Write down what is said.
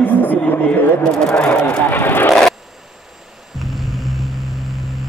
20 มิลลิเมตรนะครับ